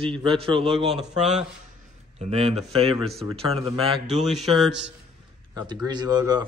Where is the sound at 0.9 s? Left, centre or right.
Centre.